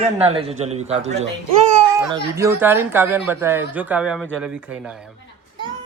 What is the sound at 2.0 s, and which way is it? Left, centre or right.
Speech, centre.